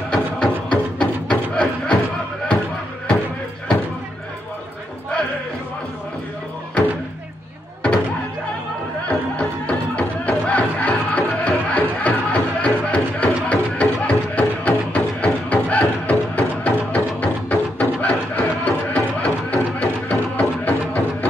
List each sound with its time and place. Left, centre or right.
0.1 s music: centre
9.0 s music: centre